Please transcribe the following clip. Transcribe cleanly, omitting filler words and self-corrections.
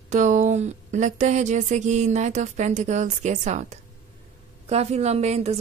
तो लगता है जैसे कि night of pentacles के साथ काफ़ी लंबे इंतजार।